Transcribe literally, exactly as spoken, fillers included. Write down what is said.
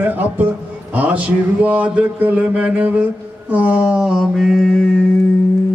අප ආශිර්වාද කළ මැනව. ආමේන්.